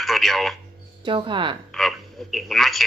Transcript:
ตัวเดียว เจ้าค่ะ มันมาแค่